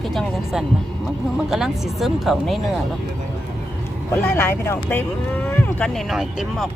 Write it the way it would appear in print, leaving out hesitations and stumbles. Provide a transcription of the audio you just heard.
คือจังจังสั่นมามันกำลังสิซึมเข้าในเนื้อแล้ว คนหลายๆพี่น้องเต็ม กันหน่อยๆเต็มหมอก